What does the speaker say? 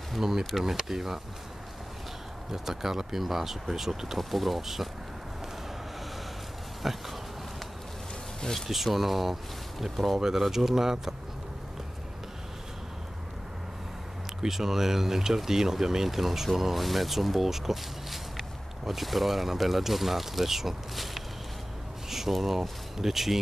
Non mi permetteva di attaccarla più in basso perché sotto è troppo grossa. Ecco, queste sono le prove della giornata. Qui sono nel giardino, ovviamente non sono in mezzo a un bosco. Oggi però era una bella giornata, adesso sono le 5.